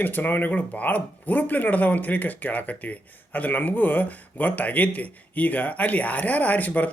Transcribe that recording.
ಚುನಾವಣೆಗಳು ಭಾಳ ಹುರುಪ್ಲೆ ನಡ್ದಾವ ಅಂತ ಹೇಳಿ ಕೇಳಾಕತ್ತೀವಿ. ಅದು ನಮಗೂ ಗೊತ್ತಾಗೈತಿ. ಈಗ ಅಲ್ಲಿ ಯಾರ್ಯಾರು ಆರಿಸಿ.